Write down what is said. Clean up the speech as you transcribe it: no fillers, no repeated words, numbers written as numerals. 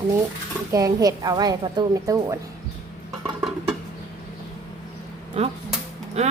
อันนี้แกงเห็ดเอาไว้ประตูไม่ตู้ เอา